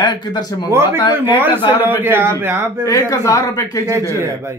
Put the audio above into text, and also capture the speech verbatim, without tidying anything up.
किधर से मंगवाता है? एक हजार रुपए आप यहाँ पे एक हजार रुपए केजी है भाई।